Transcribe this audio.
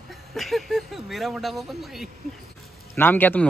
मेरा मोटापा भाई। नाम क्या तुम?